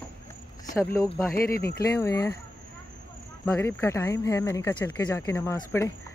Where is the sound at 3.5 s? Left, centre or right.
Centre.